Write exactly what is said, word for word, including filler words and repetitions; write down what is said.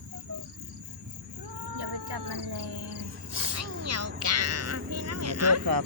อย่าไปจับมันแรง ไม่เหนียวกาพี่น้ำเหนียว ขอโทษครับ